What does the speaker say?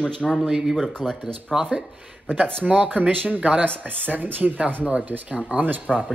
Which normally we would have collected as profit, but that small commission got us a $17,000 discount on this property.